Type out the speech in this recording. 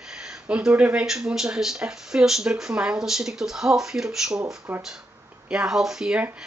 Want door de week op woensdag is het echt veel te druk voor mij. Want dan zit ik tot 3:30 op school of kwart. Ja, 3:30.